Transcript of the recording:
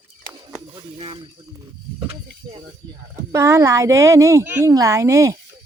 พอดีงามพอดี ปลาหลายเด้นี่ยิ่งหลายนี่